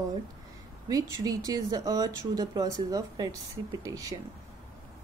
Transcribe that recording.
Earth, which reaches the earth through the process of precipitation.